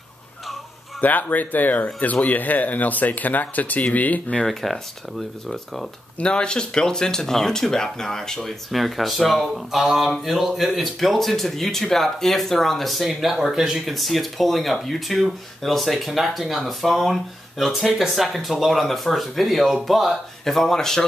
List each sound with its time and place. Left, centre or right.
1.0 s speech: left
4.5 s speech: centre
6.1 s speech: left